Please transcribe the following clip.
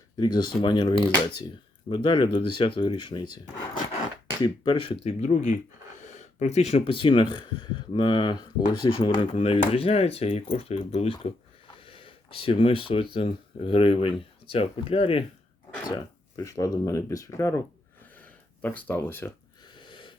Рік заснування організації. Медалі до 10-ї річниці. Тип перший, тип другий. Практично по цінах на фалеристичному ринку не відрізняється і коштує близько 7 сотень гривень. Ця в футлярі, ця прийшла до мене без футляру. Так сталося.